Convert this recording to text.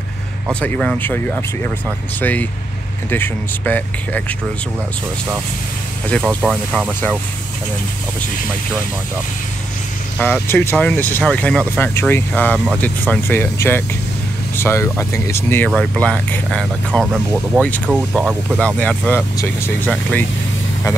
I'll take you around, show you absolutely everything I can see, condition, spec, extras, all that sort of stuff, as if I was buying the car myself, and then obviously you can make your own mind up. Two-tone, this is how it came out the factory. I did phone Fiat and check. So I think it's Nero Black, and I can't remember what the white's called, but I will put that on the advert so you can see exactly. And